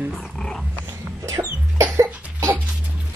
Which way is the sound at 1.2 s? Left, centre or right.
Right.